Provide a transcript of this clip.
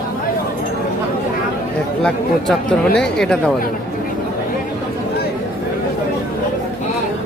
1,75,000 হলে এটা দেওয়া যাবে।